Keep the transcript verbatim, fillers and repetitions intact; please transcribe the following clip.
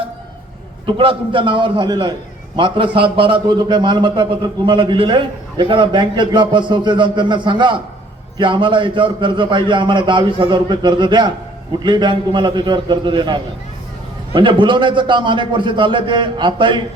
तुकडा तुमच्या नावावर झालेला आहे. मात्र सात बारा तो जो काही मालमत्ता पत्रक तुम्हाला दिलेलं आहे, एखादा बँकेत किंवा पतसंस्थेत जाऊन त्यांना सांगा की आम्हाला याच्यावर कर्ज पाहिजे, आम्हाला दहा वीस हजार रुपये कर्ज द्या. कुठलीही बँक तुम्हाला त्याच्यावर कर्ज देणार नाही. म्हणजे भुलवण्याचं काम अनेक वर्ष चाललंय, ते आताही.